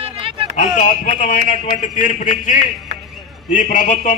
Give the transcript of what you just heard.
అంత అద్భుతమైనటువంటి తీర్పునిచ్చి ఈ ప్రభుత్వం.